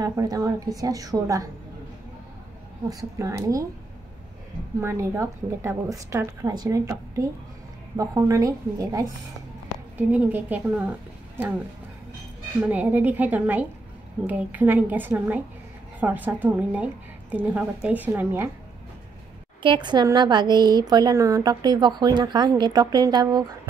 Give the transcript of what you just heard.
Tarpore tongo kisa soda. Aswkno ani manwi rok hinkhe tabuk start khlaisinai toktwi bokhoknani hinkhe guys. Tini hinkhe cake no ang mane ready khai tongnai, hinkhe khwna hinkhe swnamnai, horsa tongwi nai, tini horo tei swnamya. Cake swnamna bagwi poila no toktwi bokhogwi nakha, hinkhe toktwi tabuk.